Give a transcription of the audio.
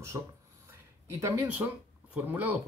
Y también son formulados